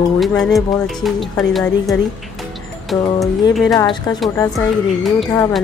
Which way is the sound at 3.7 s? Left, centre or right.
Centre.